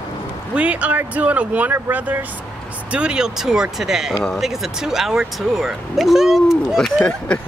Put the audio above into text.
We are doing a Warner Brothers studio tour today. I think it's a 2-hour tour. Ooh.